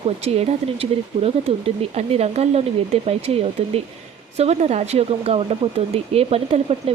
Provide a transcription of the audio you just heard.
వచ్చే ఏడాది నుంచి వీరికి పురోగతి ఉంటుంది. అన్ని రంగాల్లోని వీరిదే పైచేయి అవుతుంది. సువర్ణ రాజయోగంగా ఉండబోతోంది. ఏ పని తలపట్టిన.